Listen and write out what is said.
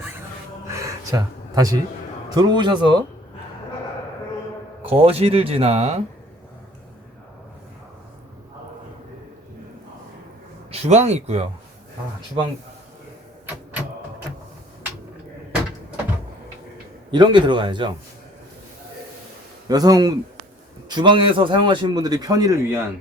자, 다시 들어오셔서 거실을 지나 주방이 있고요. 아, 주방 이런 게 들어가야죠. 여성 주방에서 사용하시는 분들이 편의를 위한.